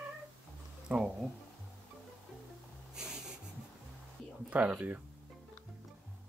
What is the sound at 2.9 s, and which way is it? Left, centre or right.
Writing, centre.